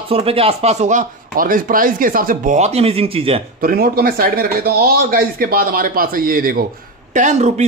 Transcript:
रुपए के आसपास होगा। और गाइस प्राइस के हिसाब से बहुत ही अमेजिंग चीज है। तो रिमोट को मैं साइड में रख लेता हूँ। और गाइस इसके बाद हमारे पास है ये देखो 10 रुपीज।